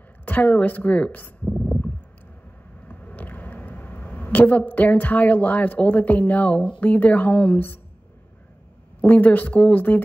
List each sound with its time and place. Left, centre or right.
0.2 s speech: left
1.5 s a sound: centre
2.9 s speech: left
9.0 s speech: left